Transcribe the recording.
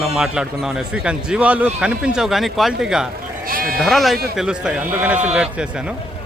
మాట్లాడుకుందాం అనేసి. కానీ జీవాలు కనిపించవు, కానీ క్వాలిటీగా ధరలు అయితే తెలుస్తాయి, అందుకనేసి లేట్ చేశాను.